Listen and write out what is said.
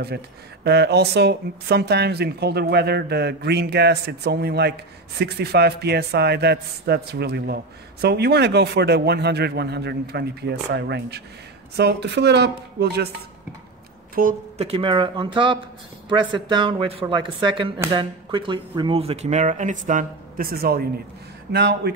Of it. Also, sometimes in colder weather, the green gas, it's only like 65 psi. That's really low. So you want to go for the 100, 120 psi range. So to fill it up, we'll just pull the Kimera on top, press it down, wait for like a second, and then quickly remove the Kimera, and it's done. This is all you need. Now we